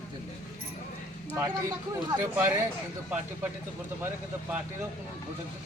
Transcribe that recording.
Party করতে পারে, কিন্তু পার্টি তো করতে পারে, কিন্তু পার্টিরও কোনো ভোটের।